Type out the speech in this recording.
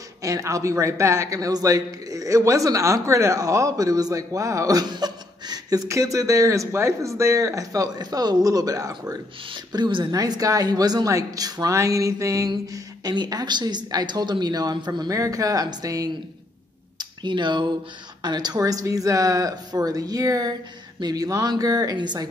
and I'll be right back. And it was like, it wasn't awkward at all, but it was like, wow. His kids are there, his wife is there. It felt a little bit awkward, but he was a nice guy. He wasn't like trying anything. And I told him, you know, I'm from America. I'm staying, you know, on a tourist visa for the year, maybe longer. And he's like,